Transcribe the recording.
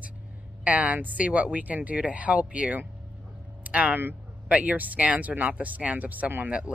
and see what we can do to help you. But your scans are not the scans of someone that